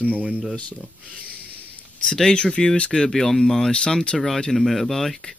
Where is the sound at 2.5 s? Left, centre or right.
Left.